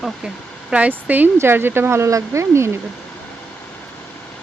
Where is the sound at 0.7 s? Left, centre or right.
Centre; by 2.7 s right.